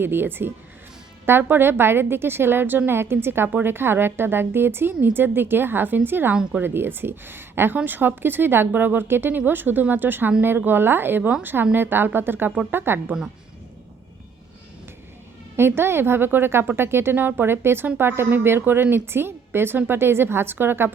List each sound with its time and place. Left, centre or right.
0.0 s a woman's voice: right
15.5 s a woman's voice: right